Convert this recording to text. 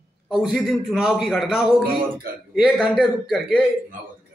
और उसी दिन चुनाव की गणना होगी। 1 घंटे रुक करके।